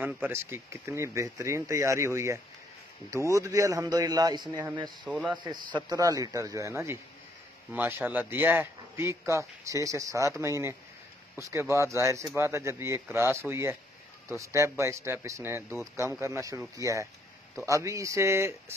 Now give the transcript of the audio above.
पर इसकी कितनी बेहतरीन तैयारी हुई है। दूध भी अल्हम्दुलिल्लाह इसने हमें 16 से 17 लीटर जो है ना जी माशाल्लाह दिया है। पीक का 6 से 7 महीने। उसके बाद जाहिर सी बात है जब ये क्रॉस हुई है तो step by step इसने दूध कम करना शुरू किया है। तो अभी इसे।